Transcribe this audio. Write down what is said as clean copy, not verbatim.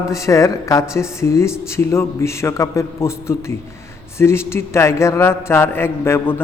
বাংলাদেশের কাছে সিরিজ ছিল বিশ্বকাপের প্রস্তুতি। সিরিজটি টাইগাররা 4-1 ব্যবধানে।